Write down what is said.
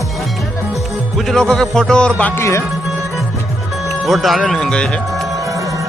कुछ लोगों के फोटो और बाकी है, वो डाले नहीं गए हैं।